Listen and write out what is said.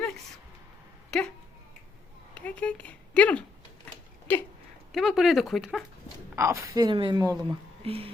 Gel. Gel gel gel. Gel oğlum. Gel. Gel bak buraya da koydum. Ha. Aferin benim oğluma.